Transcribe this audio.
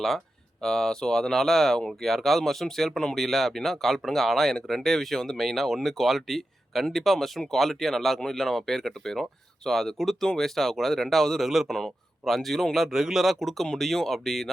So அதனால் உங்களுக்கு யாருக்காவது மஷ்ரூம் சேல் பண்ண முடியல அப்படின்னா கால் பண்ணுங்கள். ஆனால் எனக்கு ரெண்டே விஷயம் வந்து மெயினாக, ஒன்று குவாலிட்டி. கண்டிப்பாக மஷ்ரூம் குவாலிட்டியாக நல்லா இருக்கணும், இல்லை நம்ம பேர் கெட்டு போயிடும். ஸோ அது கொடுத்தும் வேஸ்ட் ஆகக்கூடாது. ரெண்டாவது ரெகுலர் பண்ணணும். ஒரு 5 கிலோ உங்களால் ரெகுலராக கொடுக்க முடியும் அப்படின்னா.